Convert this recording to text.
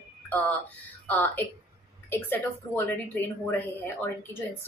एक set of crew already train हो रहे हैं और इनकी जो।